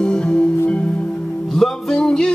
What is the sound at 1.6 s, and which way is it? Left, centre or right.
Music, centre.